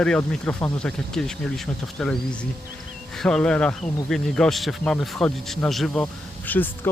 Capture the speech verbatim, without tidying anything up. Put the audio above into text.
Od mikrofonu, tak jak kiedyś mieliśmy to w telewizji. Cholera, umówieni goście, mamy wchodzić na żywo, wszystko.